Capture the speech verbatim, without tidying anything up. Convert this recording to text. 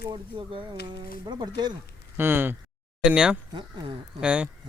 പഠിച്ചതൊക്കെ ആ, ഇവിടെ പഠിച്ചായിരുന്നു. ഉം. തന്നെയാ. ആ, ആ, ഏ.